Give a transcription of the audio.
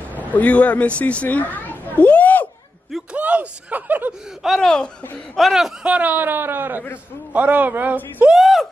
Where you at, Miss CC? Woo! You close! Hold on, hold on, hold on, hold on, hold on, hold on. Hold on, bro. Woo!